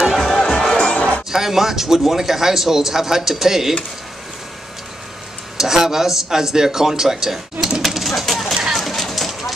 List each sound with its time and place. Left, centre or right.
0.0 s music: centre
0.4 s music: centre
1.3 s a man's voice: centre
5.6 s a man's voice: centre
7.6 s a sound: centre